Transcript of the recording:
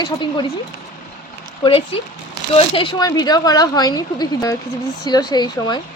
Shopping করেছি। তো সেই সময় ভিডিও করা হয়নি, খুবই খিচিবিচি ছিল সেই সময়।